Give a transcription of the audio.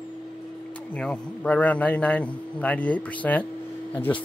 You know, right around 99, 98%, and just